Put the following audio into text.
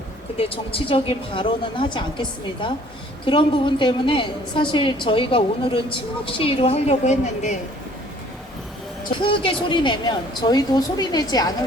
근데 정치적인 발언은 하지 않겠습니다. 그런 부분 때문에 사실 저희가 오늘은 침묵 시위로 하려고 했는데 크게 소리 내면 저희도 소리 내지 않을.